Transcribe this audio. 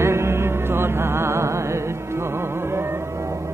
Találtam.